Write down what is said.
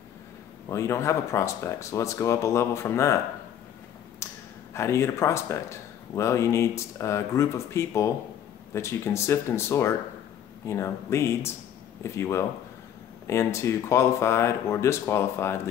Well, you don't have a prospect, so let's go up a level from that. How do you get a prospect? Well, you need a group of people that you can sift and sort, leads, if you will, into qualified or disqualified.